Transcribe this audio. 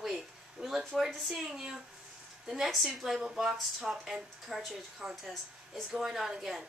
Week. We look forward to seeing you. The next Soup Label Box Top and Cartridge Contest is going on again.